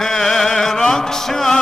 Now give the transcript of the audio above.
Her akşam.